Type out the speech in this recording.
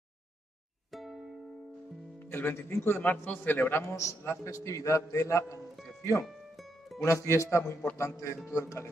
El 25 de marzo celebramos la festividad de la Anunciación, una fiesta muy importante dentro del calendario.